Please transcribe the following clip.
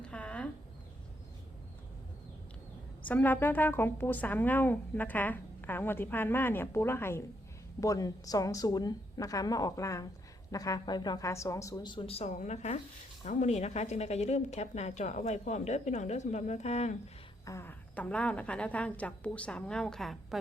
ค่ะ สำหรับแนวทางของปูสามเงานะคะงวดที่ผ่านมาเนี่ยปูละไห่ บน 20 นะคะ มาออกลางนะคะไปพี่น้องคะ2002 นะคะเอามื้อนี้นะคะจึงได้ก็อย่าลืมแคปหน้าจอเอาไว้พร้อมเด้อพี่น้องเด้อสำหรับแนวทาง ตำเล่านะคะแนวทางจากปูสามเงาค่ะไป